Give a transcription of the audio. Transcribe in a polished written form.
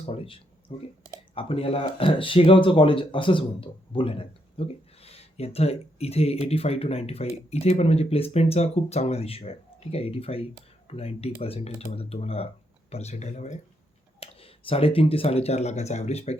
College. Okay, आपण याला शेगावचं कॉलेज असंच म्हणतो, भोलेनाथ. ओके, इथे 85 to 95, इथे पण म्हणजे प्लेसमेंटचा खूप चांगला रेशिओ आहे. ठीक आहे, 85 to 90 पर्सेंटेजच्या मध्ये तुम्हाला पर्सेंटाईल हवं आहे. 3.5 ते 4.5 लाखाचा ॲव्हरेज पॅकेज.